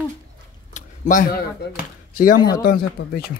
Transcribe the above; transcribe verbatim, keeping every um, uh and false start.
Vaya. Sigamos entonces, pues, bicho.